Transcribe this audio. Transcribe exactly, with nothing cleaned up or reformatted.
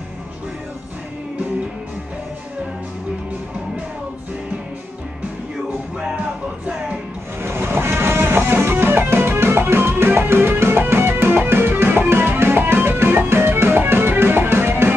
Drifting and melting, you gravitate.